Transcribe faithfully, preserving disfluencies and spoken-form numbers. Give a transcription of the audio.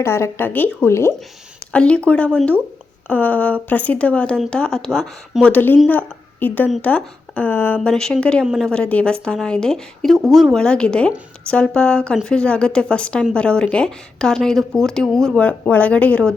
ಡೈರೆಕ್ಟಾಗಿ ಹುಲಿ. ಅಲ್ಲಿ ಕೂಡ ಒಂದು ಪ್ರಸಿದ್ಧವಾದಂಥ ಅಥವಾ ಮೊದಲಿಂದ ಇದ್ದಂಥ ಬನಶಂಕರಿ ಅಮ್ಮನವರ ದೇವಸ್ಥಾನ ಇದೆ. ಇದು ಊರ ಒಳಗಿದೆ. ಸ್ವಲ್ಪ ಕನ್ಫ್ಯೂಸ್ ಆಗುತ್ತೆ ಫಸ್ಟ್ ಟೈಮ್ ಬರೋರಿಗೆ, ಕಾರಣ ಇದು ಪೂರ್ತಿ ಊರು ಒಳಗಡೆ ಇರೋದು.